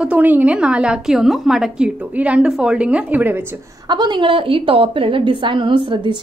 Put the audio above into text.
തുണി ഇങ്ങനെ നാലാക്കി ഒന്ന് മടക്കിയിട്ടു. ഈ രണ്ട് ഫോൾഡിങ് ഇവിടെ വെച്ചു. അപ്പോൾ നിങ്ങൾ ഈ ടോപ്പിലുള്ള ഡിസൈൻ ഒന്ന് ശ്രദ്ധിച്ച്.